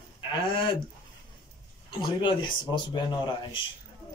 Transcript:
عاد المغربي غادي يحس براسو بانه راه عايش.